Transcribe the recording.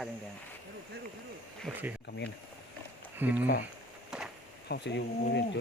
แดง โอเค ๆเขมิ้น ติดคลอง เขาจะอยู่บริเวณจุด